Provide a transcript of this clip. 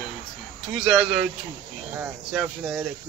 2002. Ah, chef na yɛ.